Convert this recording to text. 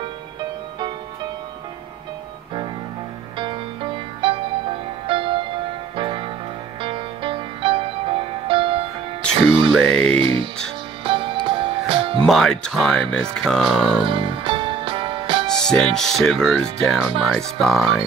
Too late. My time has come. Sent shivers down my spine.